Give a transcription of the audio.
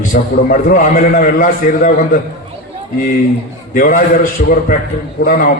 ಕೆಲಸ ಕೂಡ ಮಾಡಿದ್ರು. ಆಮೇಲೆ ನಾವೆಲ್ಲ ಸೇರಿದಾಗ ಒಂದು ಈ ದೇವರಾಜರ ಶುಗರ್ ಫ್ಯಾಕ್ಟ್ರಿ ಕೂಡ ನಾವು.